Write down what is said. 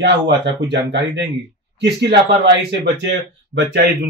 क्या हुआ था, कुछ जानकारी देंगी? किसकी लापरवाही से बच्चा इस?